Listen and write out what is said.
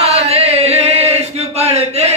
इश्क पढ़ते।